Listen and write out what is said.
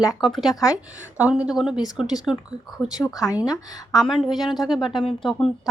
Black কফিটা খাই, তখন কিন্তু কোনো বিস্কুট টিস্কুট কিছু খাই না। আমন্ড ভেজানো থাকে, বাট আমি তখন।